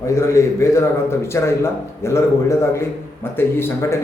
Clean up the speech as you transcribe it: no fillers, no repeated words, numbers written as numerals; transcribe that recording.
ಇದರಲ್ಲಿ ಬೇಜಾರಾಗುವಂಥ ವಿಚಾರ ಇಲ್ಲ. ಎಲ್ಲರಿಗೂ ಒಳ್ಳೆಯದಾಗಲಿ. ಮತ್ತು ಈ ಸಂಘಟನೆ.